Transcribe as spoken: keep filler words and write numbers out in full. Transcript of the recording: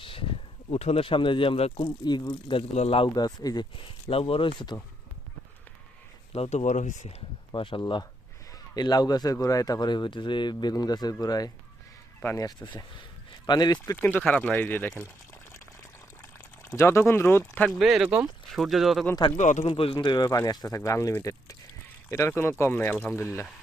উঠোনের সামনে যে আমরা কুম ই গাছগুলো, লাউ গাছ, এই যে লাউ বড় হয়েছে তো, লাউ তো বড় হয়েছে মাশাআল্লাহ। এই লাউ গাছের গোড়ায়, তারপরে হইতেছে বেগুন গাছের গোড়ায় পানি আসতেছে। পানির স্পিড কিন্তু খারাপ না, এই যে দেখেন, যতক্ষণ রোদ থাকবে এরকম, সূর্য যতক্ষণ থাকবে অতক্ষণ পর্যন্ত এভাবে পানি আসতে থাকবে, আনলিমিটেড, এটার কোনো কম নাই আলহামদুলিল্লাহ।